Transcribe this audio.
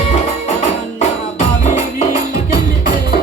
అన్న బావి నీళ్ళకెళ్ళితే.